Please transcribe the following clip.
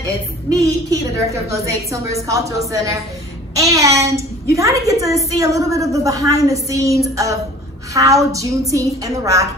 It's me, Key, the director of Mosaic Timbers Cultural Center, and you kind of get to see a little bit of the behind the scenes of how Juneteenth and the Rock.